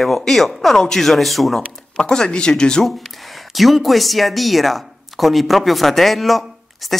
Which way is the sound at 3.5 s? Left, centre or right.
Centre.